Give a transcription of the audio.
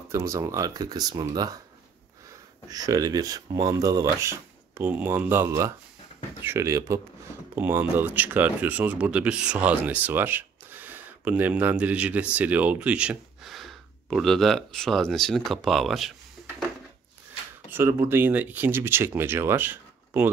Baktığımız zaman arka kısmında şöyle bir mandalı var. Bu mandalla şöyle yapıp bu mandalı çıkartıyorsunuz. Burada bir su haznesi var. Bu nemlendiricili seri olduğu için burada da su haznesinin kapağı var. Sonra burada yine ikinci bir çekmece var. Bunu